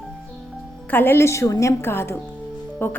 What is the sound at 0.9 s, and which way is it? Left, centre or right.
Speech, left.